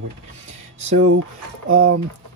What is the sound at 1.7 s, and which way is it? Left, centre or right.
Speech, right.